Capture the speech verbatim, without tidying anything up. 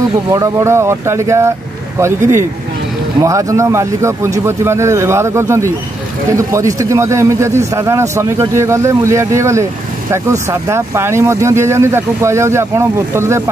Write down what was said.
ବଡ଼ ବଡ଼ ଅଟ୍ଟାଳିକା କରିକିରି ମହାଜନ, ମାଲିକ, ପୁଞ୍ଜିପତିମାନେ ବ୍ୟବହାର କରୁଛନ୍ତି। କିନ୍ତୁ ପରିସ୍ଥିତି ମଧ୍ୟ ଏମିତି ଅଛି, ସାଧାରଣ ଶ୍ରମିକଟିଏ ଗଲେ, ମୂଲିଆଟିଏ ଗଲେ, ତାକୁ ସାଧା ପାଣି ମଧ୍ୟ ଦିଆଯାଉନି। ତାକୁ କୁହାଯାଉଛି ଆପଣ ବୋତଲରେ।